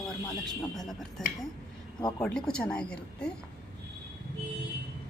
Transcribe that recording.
ವರಮಹಾಲಕ್ಷ್ಮಿ ಹಬ್ಬ ಎಲ್ಲ ಬರ್ತಾಯಿದೆ, ಅವಾಗ ಕೊಡಲಿಕ್ಕೂ ಚೆನ್ನಾಗಿರುತ್ತೆ.